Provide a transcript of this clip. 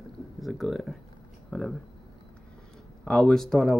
There's a glare. Whatever. I always thought I